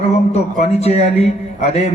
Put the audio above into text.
గౌరవంతో పని చేయాలి. అదే.